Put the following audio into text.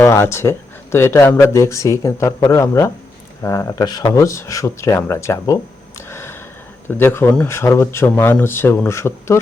আছে, তো এটা আমরা দেখছি, কিন্তু তারপরেও আমরা একটা সহজ সূত্রে আমরা যাব। তো দেখুন, সর্বোচ্চ মান হচ্ছে 69।